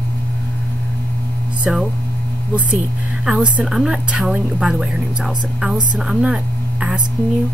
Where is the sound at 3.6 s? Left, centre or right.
Centre.